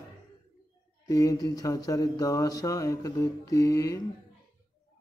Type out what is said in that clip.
3 3 6 4 10, 1 2 3।